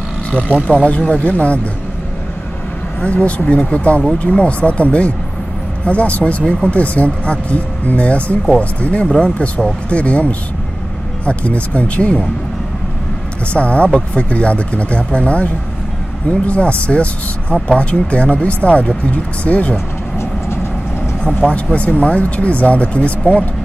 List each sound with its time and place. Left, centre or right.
0.8 s speech: left
3.0 s speech: left
9.0 s speech: centre
13.5 s speech: left
21.4 s speech: left